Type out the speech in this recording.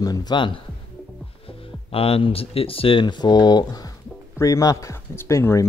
Van, and it's in for remap. It's been remapped.